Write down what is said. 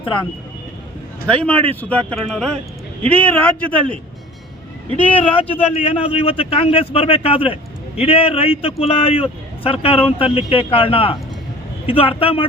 ಅಂತ ದಯಮಾಡಿ ಸುಧಾಕರಣ್ಣವರೇ, ಇಡೀ ರಾಜ್ಯದಲ್ಲಿ ಏನಾದರೂ ಇವತ್ತು ಕಾಂಗ್ರೆಸ್ ಬರಬೇಕಾದ್ರೆ ಇಡೀ ರೈತ ಕುಲ ಸರ್ಕಾರವನ್ನು ತರಲಿಕ್ಕೆ ಕಾರಣ ಇದು. ಅರ್ಥ.